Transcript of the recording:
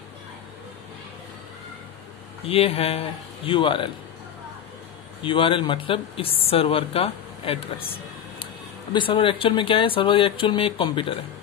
ये है URL। URL मतलब इस सर्वर का एड्रेस। अभी सर्वर एक्चुअल में क्या है? सर्वर एक्चुअल में एक कंप्यूटर है।